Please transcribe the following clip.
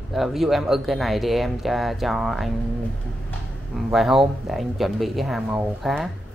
Ví dụ em ưng cái này thì em cho anh vài hôm để anh chuẩn bị cái hàng màu khác.